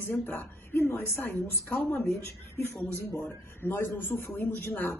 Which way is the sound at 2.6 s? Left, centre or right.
Left.